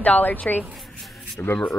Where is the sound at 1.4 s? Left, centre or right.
Left.